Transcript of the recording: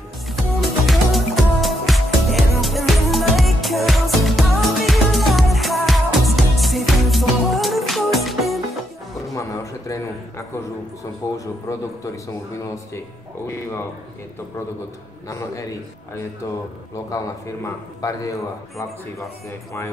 Kožu máme ošetrenú, na kožu som použil produkt, ktorý som už v minulosti používal. Je to produkt od Nano Ery a je to lokálna firma Bardejova. Chlapci vlastne majú